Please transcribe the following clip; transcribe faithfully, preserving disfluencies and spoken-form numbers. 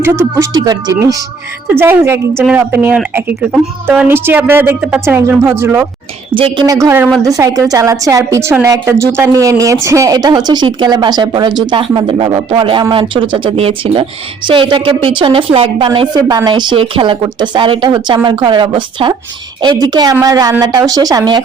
এটা তো পুষ্টিকর জিনিস। তো যাই হোক, এক একজনের অপিনিয়ন এক এক রকম। তো নিশ্চয়ই আপনারা দেখতে পাচ্ছেন একজন ভদ্রলোক যে কিনা ঘরের মধ্যে সাইকেল চালাচ্ছে আর পিছনে একটা জুতা নিয়ে নিয়েছে। এটা হচ্ছে শীতকালে বাসায় পরার জুতা, আহমদের বাবা পরে আমার ছোট চাচা দিয়েছিল। সে এটাকে পিছনে ফ্ল্যাগ বানাইছে, বানাই সে খেলা করতেছে। আর এটা হচ্ছে আমার ঘরের অবস্থা। এদিকে আমার রান্নাটাও শেষ, আমি।